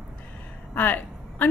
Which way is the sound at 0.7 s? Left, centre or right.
Left.